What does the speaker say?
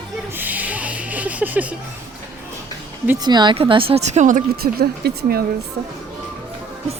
Bitmiyor arkadaşlar. Çıkamadık bir türlü. Bitmiyor burası. Bir